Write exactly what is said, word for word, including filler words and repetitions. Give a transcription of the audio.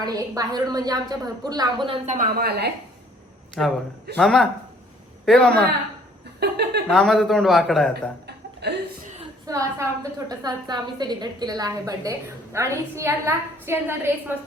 आणि एक बाहेरून म्हणजे आमच्या भरपूर लांबून आमचा मामा आलाय. हा बघा मामा, हे मामा, मामाचं तोंड वाकडा आहे आता. सो असा आमचा छोटासा आजचा आम्ही सेलिब्रेट केलेला आहे बर्थडे. आणि श्रियांना श्रियांचा ड्रेस मस्त.